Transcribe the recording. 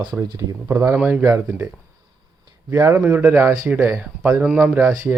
ആശ്രയിച്ചിരിക്കുന്നു. പ്രധാനമായും വ്യാഴത്തിന്റെ. വ്യാഴം ഇവരുടെ രാശിയുടെ 11-ാം രാശിയായ.